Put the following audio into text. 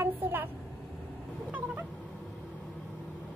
Concealer.